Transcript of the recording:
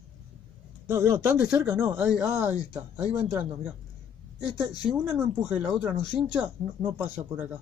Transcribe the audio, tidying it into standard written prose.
No, no, tan de cerca no. Ahí está. Ahí va entrando, mirá. Si una no empuja y la otra no cincha, no pasa por acá.